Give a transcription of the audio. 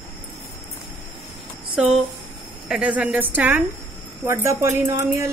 So let us understand what the polynomial